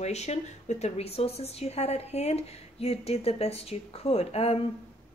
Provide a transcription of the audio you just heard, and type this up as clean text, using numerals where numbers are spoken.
With the resources you had at hand, you did the best you could.